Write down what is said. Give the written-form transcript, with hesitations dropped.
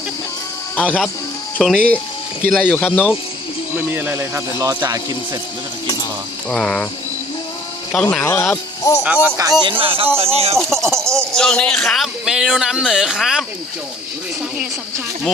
เอาครับ ช่วงนี้กินอะไรอยู่ครับนก ไม่มีอะไรเลยครับ เดี๋ยวรอจ่ากินเสร็จแล้วจะกินต่อ ต้องหนาวครับ ครับอากาศเย็นมากครับตอนนี้ครับ ช่วงนี้ครับ เมนูนำเหนอครับ สาเหตุสำคัญ